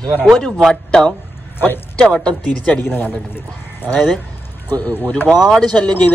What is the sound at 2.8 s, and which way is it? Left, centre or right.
Speech, left.